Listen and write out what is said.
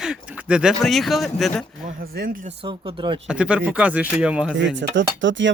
Де приїхали? Де? Магазин для совкодрочерів. А тепер показуй, що є в магазині. Дивіться, тут є.